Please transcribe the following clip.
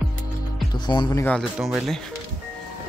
तो फ़ोन को निकाल देता हूँ पहले।